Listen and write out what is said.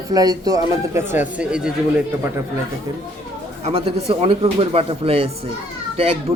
Butterfly তো আমাদের কাছে আছে। এই যে যেমন একটা বাটারফ্লাই দেখেন, আমাদের কাছে অনেক রকমের বাটারফ্লাই আছে। এটা 1 ভরি।